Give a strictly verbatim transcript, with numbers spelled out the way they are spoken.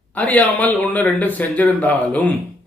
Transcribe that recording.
அறியாமல் ஒன்று ரெண்டு செஞ்சிருந்தாலும்.